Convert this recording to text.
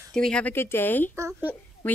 Do we have a good day? We